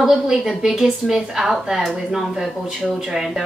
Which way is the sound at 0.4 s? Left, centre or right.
Centre.